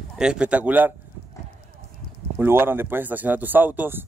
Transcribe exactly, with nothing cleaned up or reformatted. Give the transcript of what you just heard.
Es espectacular. Un lugar donde puedes estacionar tus autos.